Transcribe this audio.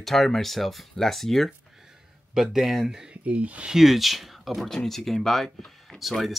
Retired myself last year, but then a huge opportunity came by, so I